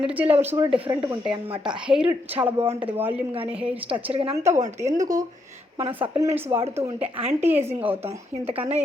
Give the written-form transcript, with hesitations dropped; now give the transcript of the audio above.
Energy levels కూడా డిఫరెంట్గా ఉంటాయి అన్నమాట. హెయిర్ చాలా బాగుంటుంది, వాల్యూమ్ కానీ హెయిర్ స్ట్రక్చర్ కానీ అంతా బాగుంటుంది. ఎందుకు? మనం సప్లిమెంట్స్ వాడుతూ ఉంటే యాంటీ ఏజింగ్ అవుతాం. ఇంతకన్నా.